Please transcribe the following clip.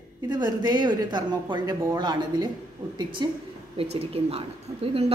ഇത് വെറുതെ ഒരു തെർമോക്കോളിന്റെ ബോളാണ്, ഇതിൽ ഒട്ടിച്ച് വെച്ചിരിക്കുന്നതാണ്. അപ്പോൾ.